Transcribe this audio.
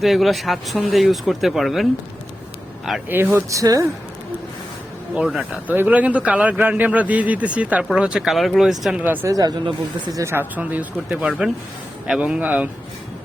এগুলো স্বাচ্ছন্দ্যে ইউজ করতে পারবেন। আর এ হচ্ছে ওড়নাটা। তো এগুলো কিন্তু কালার গ্যারান্টি আমরা দিয়ে দিতেছি। তারপর হচ্ছে কালারগুলো স্ট্যান্ডার্ড আছে, যার জন্য বলতেছি যে স্বাচ্ছন্দ্যে ইউজ করতে পারবেন। এবং